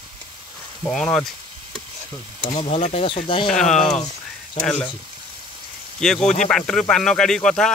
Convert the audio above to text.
କ'ଣ ଅଛି? ତମ ଭଲ ପାଇବା ସଦା ହିଁ ଆମ ପାଇଁ ସବୁ କିଛି। କିଏ କହୁଛି ପାଟିରୁ ପାନ କାଢ଼ି କଥା।